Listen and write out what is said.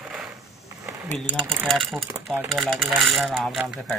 बिल्लियों को cat food ताकि अलग अलग जो है आराम आराम से खाए।